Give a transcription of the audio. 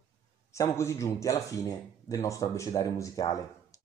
Siamo così giunti alla fine del nostro abbecedario musicale.